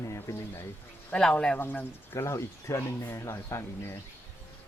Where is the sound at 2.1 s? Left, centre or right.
Left.